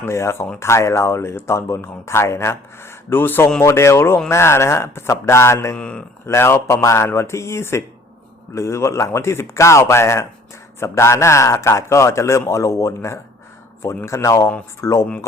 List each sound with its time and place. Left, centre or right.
0.0 s speech: left
5.7 s speech: centre
6.2 s speech: left